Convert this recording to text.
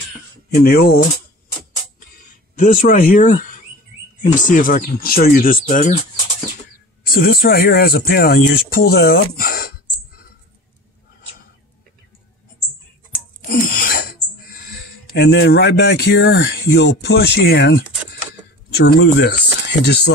In the oil. This right here, let me see if I can show you this better. So this right here has a pin on it. You just pull that up. And then right back here, you'll push in to remove this. It just